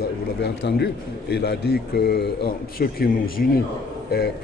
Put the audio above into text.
Vous l'avez entendu, il a dit que ce qui nous unit est